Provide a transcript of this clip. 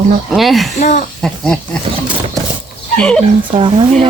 เนาะ เนาะ 12